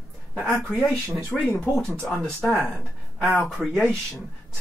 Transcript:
Now, our creation, it's really important to understand our creation.